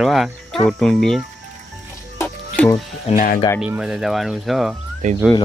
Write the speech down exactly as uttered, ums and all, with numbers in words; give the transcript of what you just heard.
છોટું બે છોટ અને આ ગાડીમાં તો જવાનું છે, તે જોઈ લો.